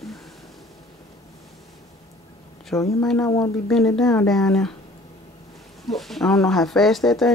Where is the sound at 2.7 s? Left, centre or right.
Centre.